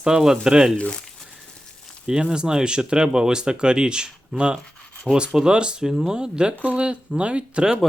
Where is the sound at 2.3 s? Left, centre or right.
Centre.